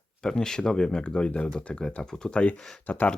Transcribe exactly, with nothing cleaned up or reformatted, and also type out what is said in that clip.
Pewnie się dowiem, jak dojdę do tego etapu. Tutaj ta tarcza.